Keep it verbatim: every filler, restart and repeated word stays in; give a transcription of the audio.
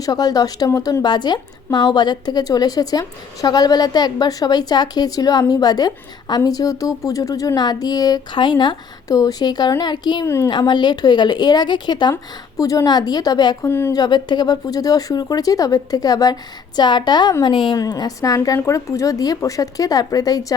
সকাল দশটা মতন বাজে, মাও বাজার থেকে চলে এসেছে। সকালবেলাতে একবার সবাই চা খেয়েছিল, আমি বাদে। আমি যেহেতু পুজো টুজো না দিয়ে খাই না, তো সেই কারণে আর কি আমার লেট হয়ে গেল। এর আগে খেতাম পুজো না দিয়ে, তবে এখন যবের থেকে আবার পুজো দেওয়া শুরু করেছি তবের থেকে আবার চাটা মানে স্নান টান করে পুজো দিয়ে প্রসাদ খেয়ে তারপরে তাই চা।